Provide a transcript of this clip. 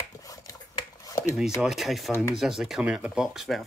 In these IK foamers as they come out the box without